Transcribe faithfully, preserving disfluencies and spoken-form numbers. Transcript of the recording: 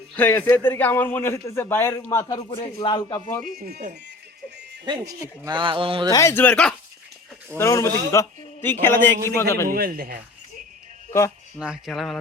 হয়ে গেছে। এ তারিখে আমার মনে হইতেছে ভাইয়ের মাথার উপরে এক লাল কাপড়। না না, অনুমতি। এই জুবাইর, ক তোর অনুভূতি কি ক? তুই খেলা দিয়ে কি মজা পেলি? মোবাইল দেখা। ক। না, খেলা মেলা।